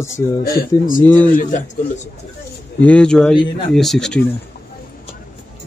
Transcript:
60 ये जो है ये 16 है।